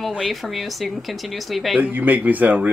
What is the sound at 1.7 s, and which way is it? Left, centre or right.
Speech, right.